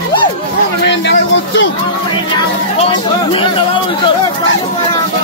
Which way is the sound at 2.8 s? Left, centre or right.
Centre.